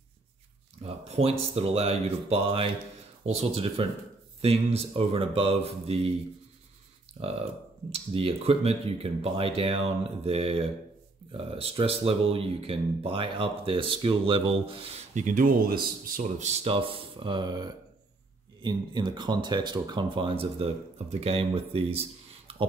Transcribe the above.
Points that allow you to buy all sorts of different things over and above the equipment. You can buy down their stress level, you can buy up their skill level, you can do all this sort of stuff in the context or confines of the game with these.